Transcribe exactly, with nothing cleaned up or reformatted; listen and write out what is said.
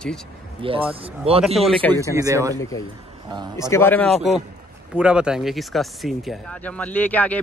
चीज़। और Yes, बहुत ही अंदर से वो लेके आइए, क्या यूजफुल चीज़ है। और सिलेंडर लेके आइए। इसके बारे हाँ, और बहुत ही यूजफुल में आपको चीज़ है। पूरा बताएंगे कि इसका सीन क्या है। आज हम लेके आ गए।